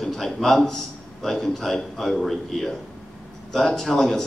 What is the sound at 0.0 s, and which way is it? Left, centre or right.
A man's voice, centre.